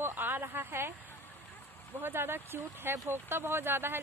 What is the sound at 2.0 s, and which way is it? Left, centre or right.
Speech, right.